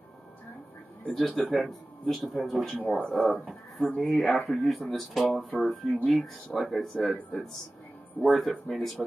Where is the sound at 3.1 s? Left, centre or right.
Centre.